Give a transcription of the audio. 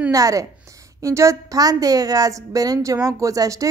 نره. اینجا 5 دقیقه از برنج ما گذشته.